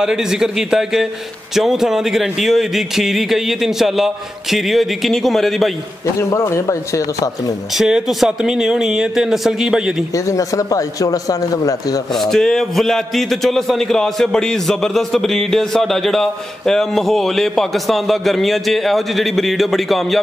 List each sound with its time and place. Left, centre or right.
0.0 s a man's voice: centre
6.3 s speech: left
7.7 s a man's voice: centre
10.1 s speech: left
12.1 s a man's voice: centre